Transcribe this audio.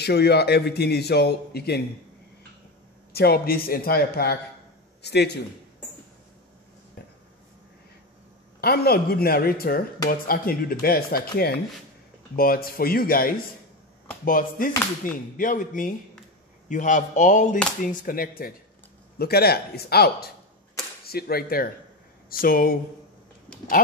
Show you how everything is all. You can tear up this entire pack. Stay tuned. I'm not a good narrator, but I can do the best I can. But for you guys, but this is the thing. Bear with me. You have all these things connected. Look at that. It's out. Sit right there. So